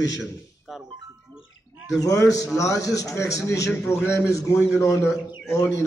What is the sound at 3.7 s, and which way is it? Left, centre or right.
A man's voice, left.